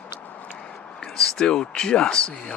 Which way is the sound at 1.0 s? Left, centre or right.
Left.